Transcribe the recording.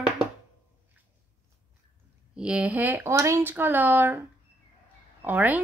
ये है orange colour. Orange.